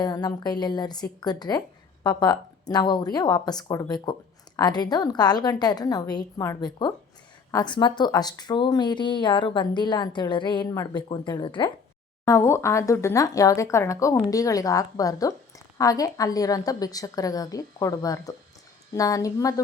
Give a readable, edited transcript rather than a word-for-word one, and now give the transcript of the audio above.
ನಮ್ಮ ಕೈಲೆಲ್ಲರೂ ಸಿಕ್ಕಿದ್ರೆ ಪಾಪ ನಾವು ಅವರಿಗೆ ವಾಪಸ್ ಕೊಡಬೇಕು. ಆದ್ದರಿಂದ ಒಂದು ಕಾಲು ಗಂಟೆ ಆದರೂ ನಾವು ವೆಯ್ಟ್ ಮಾಡಬೇಕು. ಅಕಸ್ಮಾತು ಅಷ್ಟರೂ ಮೀರಿ ಯಾರೂ ಬಂದಿಲ್ಲ ಅಂತ ಹೇಳಿದ್ರೆ ಏನು ಮಾಡಬೇಕು ಅಂತ ಹೇಳಿದ್ರೆ, ನಾವು ಆ ದುಡ್ಡನ್ನ ಯಾವುದೇ ಕಾರಣಕ್ಕೂ ಹುಂಡಿಗಳಿಗೆ ಹಾಕಬಾರ್ದು, ಹಾಗೆ ಅಲ್ಲಿರೋಂಥ ಭಿಕ್ಷುಕರಿಗಾಗಲಿ ಕೊಡಬಾರ್ದು. ನಿಮ್ಮ ದುಡ್ಡು.